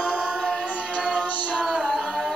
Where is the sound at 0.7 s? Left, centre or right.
Right.